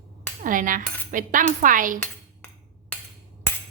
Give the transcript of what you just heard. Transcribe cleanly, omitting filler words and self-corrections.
อะไรนะ ไปตั้งไฟ